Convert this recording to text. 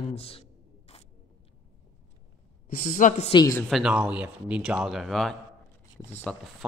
This is like the season finale of Ninjago, right? This is like the